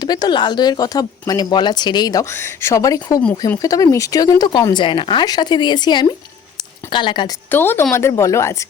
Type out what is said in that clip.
তো লাল দইয়ের কথা মানে বলা ছেড়েই দাও, সবারই খুব মুখে মুখে, তবে মিষ্টিও কিন্তু কম যায় না। আর সাথে দিয়েছি আমি কালাকাঁদ। তো তোমাদের বলো আজ।